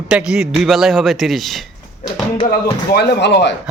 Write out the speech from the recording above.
দুধটা কি দুই বেলায় হবে 30? এটা তিন বেলা দোয়াইলে ভালো হয়।